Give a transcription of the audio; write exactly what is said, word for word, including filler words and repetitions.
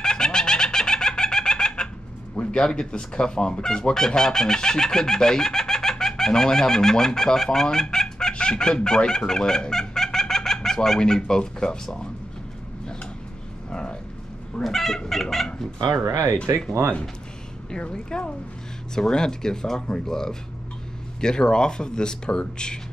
We've got to get this cuff on because what could happen is she could bait, and only having one cuff on, she could break her leg. That's why we need both cuffs on. Yeah. All right, we're gonna have to put the hood on her. All right, take one. Here we go. So we're gonna have to get a falconry glove, get her off of this perch.